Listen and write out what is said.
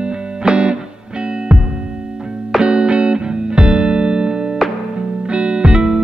(no speech)